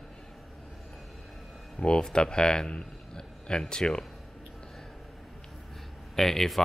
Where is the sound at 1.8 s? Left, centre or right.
Centre.